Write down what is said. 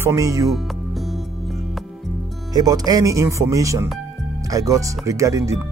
Informing you about any information I got regarding the